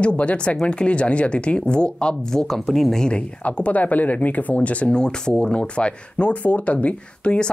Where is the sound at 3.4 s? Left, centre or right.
Left.